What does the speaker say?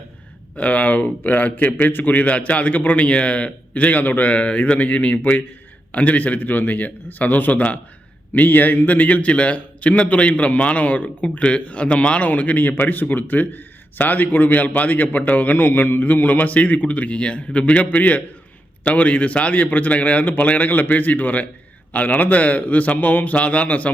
பேச்சுக்குரியதாச்சு. அதுக்கப்புறம் நீங்கள் விஜயகாந்தோட இதன்னைக்கு நீங்கள் போய் அஞ்சலி செலுத்திட்டு வந்தீங்க, சந்தோஷம் தான். நீங்கள் இந்த நிகழ்ச்சியில் சின்னத்துறைன்ற மாணவர் கூப்பிட்டு அந்த மாணவனுக்கு நீங்கள் பரிசு கொடுத்து சாதி கொடுமையால் பாதிக்கப்பட்டவங்கன்னு உங்கள் இது மூலமாக செய்தி கொடுத்துருக்கீங்க. இது மிகப்பெரிய தவறு. இது சாதிய பிரச்சனை கிடையாதுன்னு பல இடங்களில் பேசிக்கிட்டு வரேன். அது நடந்த இது சம்பவம் சாதாரண.